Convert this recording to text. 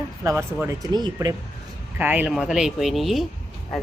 Flowers కూడా వచ్చినాయి. ఇప్పుడే కాయలు మొదలైపోయినాయి.